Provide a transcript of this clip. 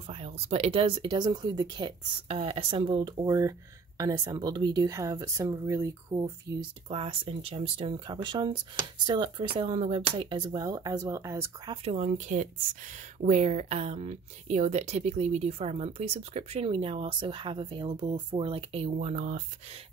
Files, but it does include the kits, assembled or unassembled. We do have some really cool fused glass and gemstone cabochons still up for sale on the website, as well as craft along kits where you know, that typically we do for our monthly subscription, we now also have available for like a one-off.